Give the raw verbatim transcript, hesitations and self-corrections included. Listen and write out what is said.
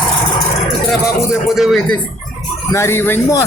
Треба буде подивитись на рівень масла.